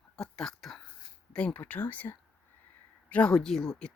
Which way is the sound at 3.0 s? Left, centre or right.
Left.